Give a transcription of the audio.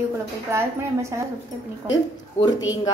வீடியோக்குள்ளே போய்க்கலாம். அதுக்கு முன்னாடி நம்ம சேனல் சப்ஸ்கிரைப் பண்ணிக்கோங்க. ஒரு தேங்காய்.